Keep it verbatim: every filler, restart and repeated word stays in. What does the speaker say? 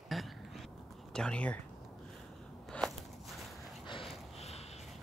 Down here.